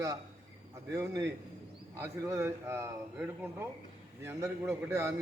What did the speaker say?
ఆ దేవుణ్ణి ఆశీర్వాద వేడుకుంటూ మీ అందరికీ కూడా ఒకటే హామీ.